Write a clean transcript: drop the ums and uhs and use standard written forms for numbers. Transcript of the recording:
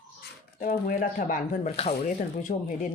แต่ว่าหวยรัฐบาลเพิ่นบัดเข้าเด้ท่านผู้ชมให้เด่น